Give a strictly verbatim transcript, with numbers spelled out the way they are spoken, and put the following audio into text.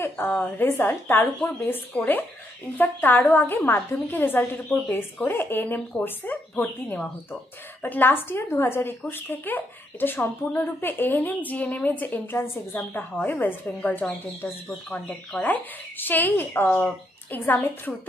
Result তার উপর base করে, ইনফ্যাক্ট তারও আগে মাধ্যমিকের রেজাল্টের উপর বেস করে এএনএম কোর্সে ভর্তি নেওয়া হতো। But last year দু হাজার একুশ থেকে এটা সম্পূর্ণরূপে এএনএম জিএনএম এর যে এন্ট্রান্স এক্সামটা হয়, West Bengal Joint Entrance Board conduct করায়, সেই এক্সামের থ্রুতে।